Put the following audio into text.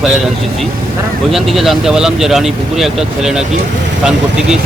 Fire NCC, ওইখান থেকে জানতে পারলাম যে রানীপুকুরে একটা ছেলে নাকি স্নান করতে গিয়ে।